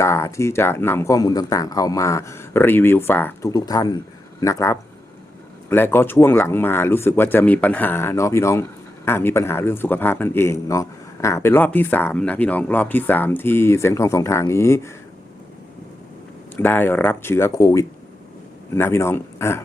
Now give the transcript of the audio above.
ลาที่จะนำข้อมูลต่างๆ เอามารีวิวฝากทุกๆท่านนะครับ และก็ช่วงหลังมารู้สึกว่าจะมีปัญหาเนาะพี่น้องมีปัญหาเรื่องสุขภาพนั่นเองเนาะเป็นรอบที่3นะพี่น้องรอบที่3ที่แสงทองสองทางนี้ ได้รับเชื้อโควิด นะพี่น้อง